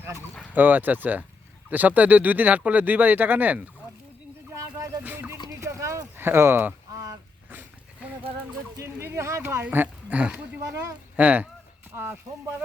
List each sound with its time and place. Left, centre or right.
0.5 s speech: right
5.0 s music: right
5.5 s a sound: right
6.1 s speech: right
6.9 s a sound: right
8.8 s speech: right
9.6 s speech: right
10.6 s speech: right
11.2 s speech: right
11.9 s speech: right